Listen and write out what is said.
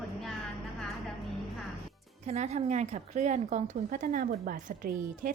ผลงานนะคะ ดังนี้ค่ะ คณะทำงานขับเคลื่อนกองทุนพัฒนาบทบาทสตรีเท